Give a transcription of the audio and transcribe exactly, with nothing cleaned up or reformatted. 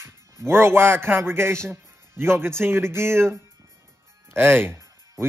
Worldwide congregation, you gonna continue to give? Hey.